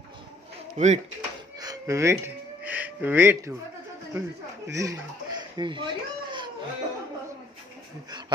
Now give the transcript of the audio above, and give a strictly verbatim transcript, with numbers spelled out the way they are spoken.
Wait, wait, wait.